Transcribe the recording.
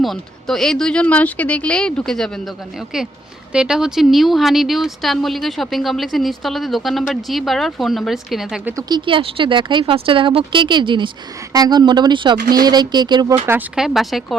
তো এই দুইজন মানুষকে দেখলেই ঢুকে যাবেন দোকানে। ওকে, তো এটা হচ্ছে new honeydew eastern Mallika shopping কমপ্লেক্সের নিচতলাতে, দোকান নাম্বার G12 আর ফোন নাম্বার স্ক্রিনে থাকবে। তো কি কি আসছে দেখাই। ফার্স্টে দেখাবো কেকের জিনিস। এখন মোটামুটি সব মেয়েরাই কেকের উপর ক্রাশ খায়, বাসায়।